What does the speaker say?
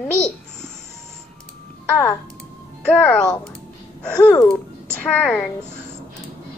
Meets a girl who turns.